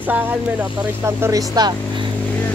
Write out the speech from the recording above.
Sa akin, men, oh, turistang turista.